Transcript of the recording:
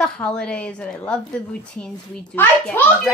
The holidays, and I love the routines we do. I told you.